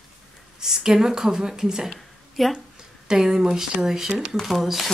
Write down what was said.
Skin Recovery, can you say? Yeah. Daily Moisture Lotion from Paula's Choice.